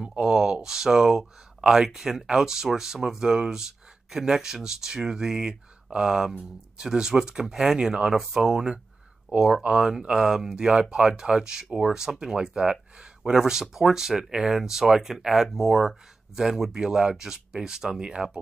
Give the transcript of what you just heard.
All. So I can outsource some of those connections to the Zwift Companion on a phone or on the iPod Touch or something like that, whatever supports it. And so I can add more than would be allowed just based on the Apple.